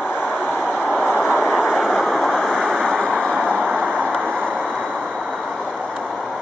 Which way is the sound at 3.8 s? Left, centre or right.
Right.